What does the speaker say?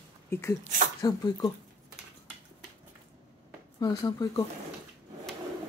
行く。散歩行こう。まだ散歩行こう。